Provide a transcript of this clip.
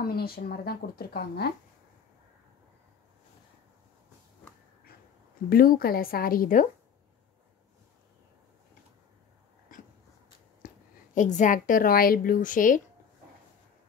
Combination மாதிரி தான் கொடுத்துருக்காங்க. Blue colour sari இது. Exact royal blue shade.